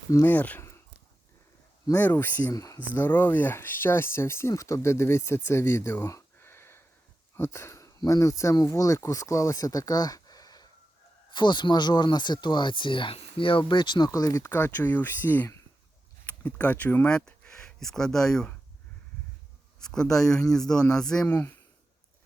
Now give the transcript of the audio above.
Мир. Миру всім, здоров'я, щастя всім, хто буде дивитися це відео. От в мене в цьому вулику склалася така форс-мажорна ситуація. Я обично, коли відкачую мед і складаю гніздо на зиму.